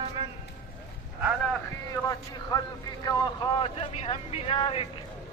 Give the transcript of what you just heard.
على خيرة خلقك وخاتم أنبيائك.